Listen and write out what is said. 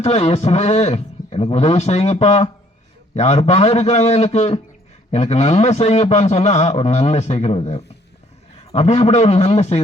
இயேசுவே எனக்கு உதவி செய்யுங்கப்பா, யாருப்பா இருக்கிறாங்க, எனக்கு நன்மை செய்யுங்கப்பான்னு சொன்னா ஒரு நன்மை செய்கிறது. அப்படியே ஒரு நன்மை செய்கிற.